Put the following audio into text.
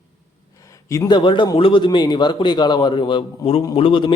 இந்த வருடம் முழுவதுமே, இனி வரக்கூடிய காலம் முழுவதுமே.